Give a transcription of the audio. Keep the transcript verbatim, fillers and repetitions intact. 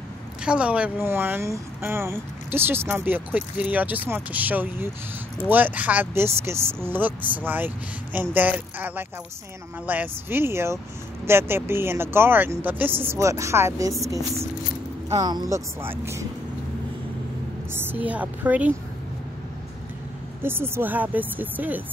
Hello everyone. Um, this is just gonna be a quick video. I just want to show you what hibiscus looks like, and that, I, like I was saying on my last video, that they be in the garden, but this is what hibiscus um, looks like. See how pretty? This is what hibiscus is.